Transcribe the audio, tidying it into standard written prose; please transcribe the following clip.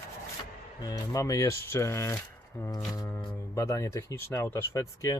Mamy jeszcze badanie techniczne auta szwedzkie.